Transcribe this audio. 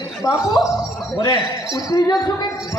બાપુ. બોલે. ઉતરી જશું કે?